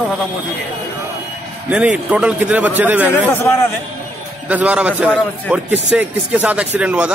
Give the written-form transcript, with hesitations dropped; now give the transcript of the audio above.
खत्म हो चुकी है। नहीं, टोटल कितने बच्चे थे वैन में? 10-12 थे। 10-12 बच्चे थे। और किससे किसके साथ एक्सीडेंट हुआ था?